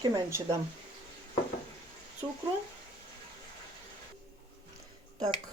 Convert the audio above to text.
Менше дам цукру. Так.